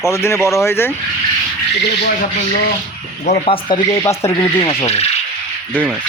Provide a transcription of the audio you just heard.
কতদিনে বড় হয়ে যায়? এগুলো বয়স আপনার হলো গত 5 তারিখে, এই 5 তারিখে 2 মাস হবে। 2 মাস।